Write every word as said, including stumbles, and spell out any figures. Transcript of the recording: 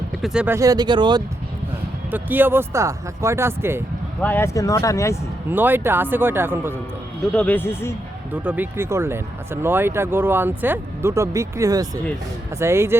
একটু চেপে আসেন এদিকে রোদ। তো কি অবস্থা, কয়টা আজকে? ভাই আজকে নটা নিয়ে আইছি। নয়টা আছে, কয়টা এখন পর্যন্ত? দুটো বেচেছি। দুটো বিক্রি করলেন। আচ্ছা, নয়টা গরু আনছে, দুটো বিক্রি হয়েছে। আচ্ছা, এই যে।